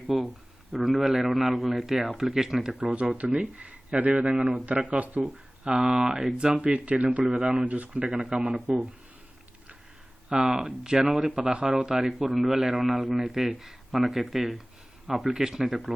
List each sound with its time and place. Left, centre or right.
0.1 s a man's voice: centre
2.7 s speech: right
5.6 s speech: centre; by 7.3 s right
7.3 s speech: centre
7.6 s speech: right
8.0 s speech: centre
10.2 s speech: centre
11.3 s speech: right; by 13.0 s centre
13.0 s speech: right
13.2 s speech: centre
15.3 s speech: centre